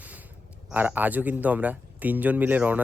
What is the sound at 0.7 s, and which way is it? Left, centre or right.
Speech, centre.